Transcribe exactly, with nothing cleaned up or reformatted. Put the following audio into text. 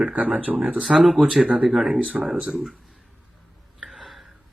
کرنا چاہندے ہو، تاں سانوں کجھ ایداں دے گانے وی سنائیو ضرور۔